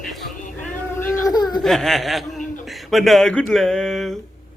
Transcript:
มันนากุดแล้ว